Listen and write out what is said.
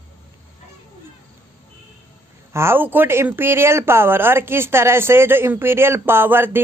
How could imperial power, और किस तरह से जो इंपीरियल पावर थी।